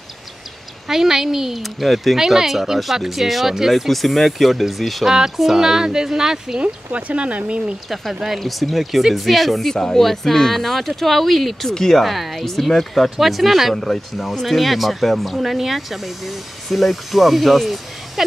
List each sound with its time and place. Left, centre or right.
0.8 s speech: centre
6.6 s speech: right
7.9 s speech: centre
12.0 s speech: centre